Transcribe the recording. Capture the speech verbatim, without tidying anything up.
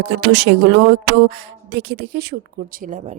তো সেগুলো একটু দেখে দেখে শ্যুট করছিলাম আর।